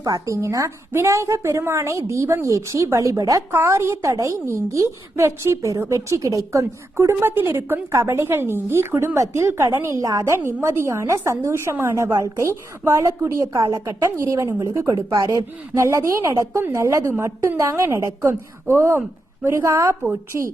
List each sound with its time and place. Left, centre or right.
0.0 s a woman's voice: right
10.3 s a woman's voice: right